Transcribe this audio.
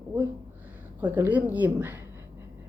อุ้ย ข่อยก็ลืมยิ้ม